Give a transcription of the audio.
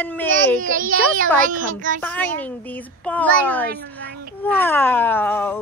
Make just by combining these balls. Wow.